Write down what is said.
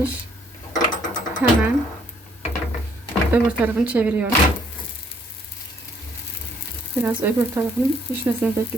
Hemen öbür tarafını çeviriyorum. Biraz öbür tarafının pişmesini bekliyorum.